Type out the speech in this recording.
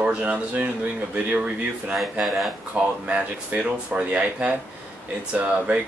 George, and on this video I'm doing a video review for an iPad app called MagicFiddle for the iPad. It's a very